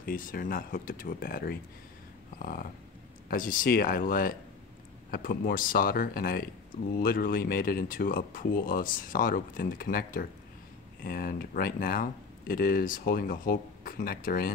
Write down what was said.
They're not hooked up to a battery. As you see, I put more solder and I literally made it into a pool of solder within the connector. And right now it is holding the whole connector in.